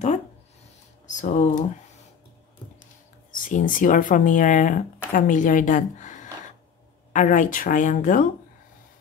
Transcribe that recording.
So, since you are familiar that a right triangle.